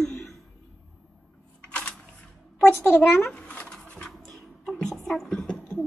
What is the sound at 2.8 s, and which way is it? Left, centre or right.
Speech, left.